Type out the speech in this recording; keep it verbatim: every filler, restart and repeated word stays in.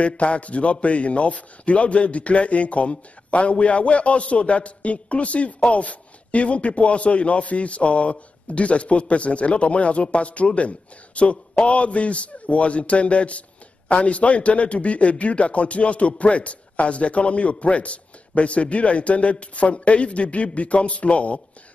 Tax, do not pay enough, do not declare income. And we are aware also that inclusive of even people also in office or these exposed persons, a lot of money has also passed through them. So all this was intended, and it's not intended to be a bill that continues to operate as the economy operates, but it's a bill that intended from, if the bill becomes law,